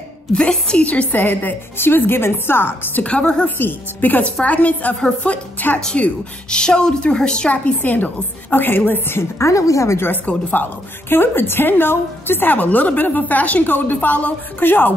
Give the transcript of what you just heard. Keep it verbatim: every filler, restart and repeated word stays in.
This teacher said that she was given socks to cover her feet because fragments of her foot tattoo showed through her strappy sandals. Okay, listen, I know we have a dress code to follow. Can we pretend though, just to have a little bit of a fashion code to follow? Cause y'all